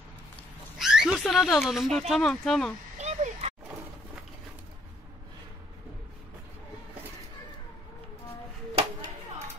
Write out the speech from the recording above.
Dur sana da alalım. Dur tamam tamam.